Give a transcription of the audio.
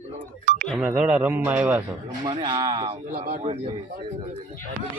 તમે થોડા રમવા આવ્યા છો. રમવાને આ.